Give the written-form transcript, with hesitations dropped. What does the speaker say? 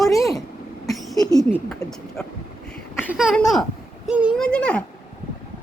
പോരെ? ഇനിയും കൊഞ്ചണോ? ആണോ? ഇനിയും കൊഞ്ചണോ?